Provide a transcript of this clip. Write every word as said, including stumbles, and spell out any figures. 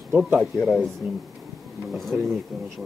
То так играет с ним. Охренеть.